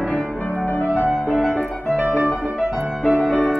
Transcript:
(no speech)